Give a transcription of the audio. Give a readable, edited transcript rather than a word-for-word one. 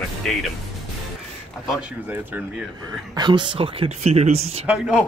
Date him. I thought she was answering me at first. I was so confused. I know.